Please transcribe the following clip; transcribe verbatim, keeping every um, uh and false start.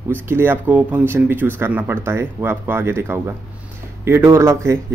उसके लिए आपको फंक्शन भी चूज़ करना पड़ता है, वो आपको आगे दिखाऊंगा। ये डोर लॉक है।